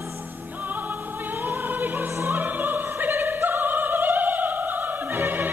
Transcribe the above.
Schiava troiana di Consolio e del.